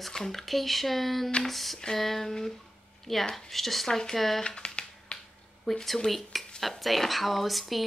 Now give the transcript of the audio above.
Complications. Yeah, it's just like a week to week update of how I was feeling.